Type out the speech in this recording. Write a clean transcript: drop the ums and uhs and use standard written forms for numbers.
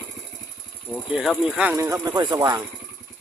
โอเคครับมีข้างหนึ่งครับไม่ค่อยสว่าง